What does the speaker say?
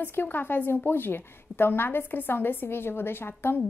Que um cafezinho por dia. Então, na descrição desse vídeo eu vou deixar também